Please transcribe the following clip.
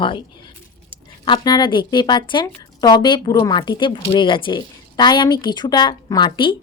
হয়। আপনারা দেখতেই পাচ্ছেন টবে পুরো মাটিতে ভরে গেছে, তাই আমি কিছুটা মাটি